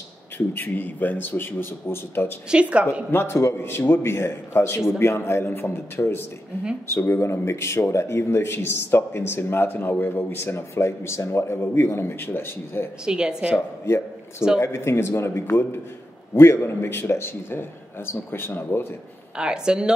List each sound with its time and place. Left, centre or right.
0.6 s a man's voice: left
2.5 s a woman's voice: centre
3.1 s speech: left
13.0 s a woman's voice: centre
13.6 s speech: left
19.3 s a woman's voice: centre